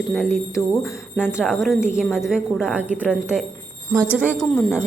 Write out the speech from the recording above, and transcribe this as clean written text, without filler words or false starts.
ನಲ್ಲಿದ್ದು ನಂತರ ಅವರೊಂದಿಗೆ ಮದುವೆ ಕೂಡ ಆಗಿದ್ರಂತೆ. ಮದುವೆಗೂ ಮುನ್ನವೇ.